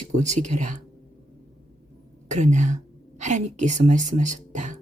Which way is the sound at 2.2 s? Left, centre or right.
Right.